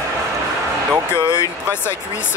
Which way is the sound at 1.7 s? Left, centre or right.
Left.